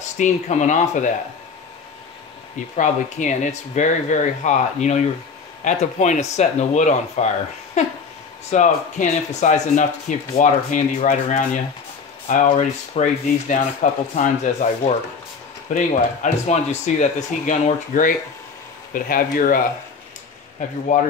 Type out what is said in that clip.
Steam coming off of that. You probably can. It's very, very hot. You know, you're at the point of setting the wood on fire. So can't emphasize enough to keep water handy right around you. I already sprayed these down a couple times as I work. But anyway, I just wanted you to see that this heat gun works great. But have your water.